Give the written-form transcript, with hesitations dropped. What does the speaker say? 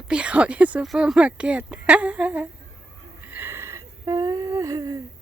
เปรี้ยวที่ซูเปอร์มาร์เก็ต